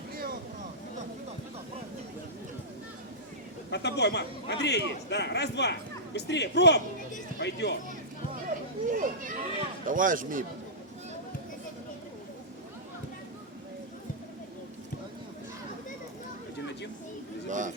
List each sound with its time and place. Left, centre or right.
3.7 s a man's voice: left
8.9 s a man's voice: right
17.5 s a sound: right